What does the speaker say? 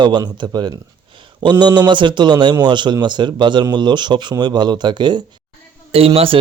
লাভবান হতে পারেন। অন্য অন্য মাছের তুলনায় মহাশোল মাছের বাজার মূল্য সবসময় ভালো থাকে। এই মাছের।